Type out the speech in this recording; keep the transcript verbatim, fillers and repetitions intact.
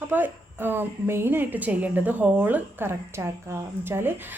അപ്പോൾ മെയിനായിട്ട് ചെയ്യേണ്ടത് ഹോള് കറക്റ്റാക്കുക എന്ന് വെച്ചാൽ.